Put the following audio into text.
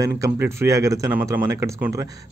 Complete free ಆಗಿರುತ್ತೆ ನಮ್ಮ ಹತ್ರ ಮನೆ ಕಟ್ಸ್ಕೊಂಡ್ರೆ.